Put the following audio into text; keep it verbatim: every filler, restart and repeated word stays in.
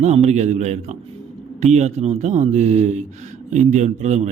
தான் அமெரிக்க அதிபராக இருக்கான். டீ ஆற்றினவன் தான் வந்து இந்தியாவின் பிரதமர்.